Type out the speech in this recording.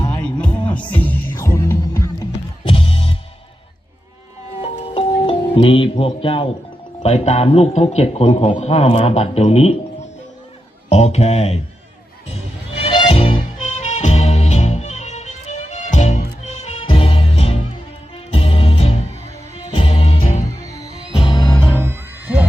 ายมาสี่คน นี่พวกเจ้าไปตามลูกทั้งเจ็ดคนของข้ามาบัดเดี๋ยวนี้ Okay.